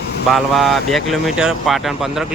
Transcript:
Balva 2 kilometre, Patan 15.